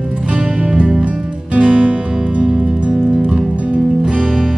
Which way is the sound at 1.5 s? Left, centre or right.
Centre.